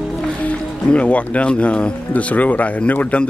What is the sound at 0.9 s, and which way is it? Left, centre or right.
Speech, centre.